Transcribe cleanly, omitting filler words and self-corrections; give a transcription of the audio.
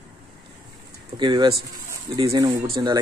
Okay viewers, இந்த design உங்களுக்கு பிடிச்சிருந்தா.